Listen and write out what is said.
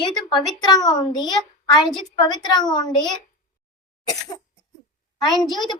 జీవితం పవిత్రంగా ఉంది. ఆయన జీవితం పవిత్రంగా ఉండి ఆయన జీవితం.